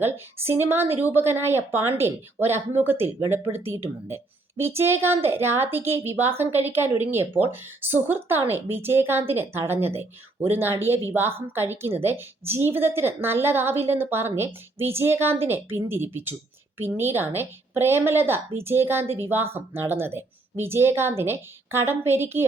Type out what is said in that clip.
Cinema നിരൂപകനായ Pandian ഒരഭിമുഖത്തിൽ വെളിപ്പെടുത്തിയിട്ടുമുണ്ട്. Vijayakanth രാധികയെ വിവാഹം കഴിക്കാനൊരുങ്ങിയപ്പോൾ സുഹൃത്താണ് വിജയകാന്തിനെ തടഞ്ഞത്. ഒരു നടിയെ വിവാഹം കഴിക്കുന്നത് ജീവിതത്തിന് നല്ലതാവില്ലെന്ന് പറഞ്ഞ് വിജയകാന്തിനെ പിന്തിരിപ്പിച്ചു. പിന്നീടാണ് പ്രേമലത വിജയകാന്ത് വിവാഹം നടന്നത്. വിജയകാന്തിന് കടം പെരുകിയ.